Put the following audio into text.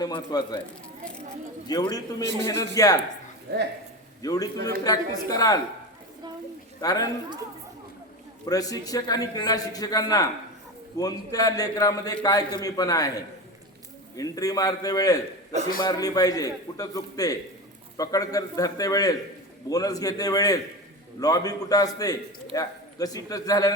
महत्वाचं आहे. जेवढी तुम्ही मेहनत घ्याल, जेवढी तुम्ही प्रॅक्टिस कराल, कारण प्रशिक्षक आणि क्रीडा शिक्षकांना कोणत्या लेकरामध्ये काय कमीपणा आहे, एंट्री मारते वेळेस कशी मारली पाहिजे, कुठं चुकते, पकड कर धरते वेळेस, बोनस घेते वेळेस, लॉबी कुठं असते, या कशी टच झाल्या.